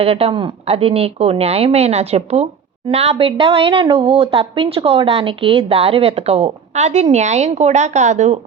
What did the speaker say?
జరగటం అది నీకు న్యాయమేనా చెప్పు? నా బిడ్డవైన నువ్వు తప్పించుకోవడానికి దారి వెతకవు. అది న్యాయం కూడా కాదు.